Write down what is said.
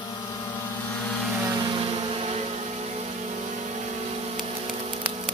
(no speech)